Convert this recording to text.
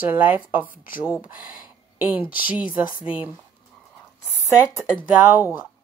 The life of Job in Jesus' name. Set thou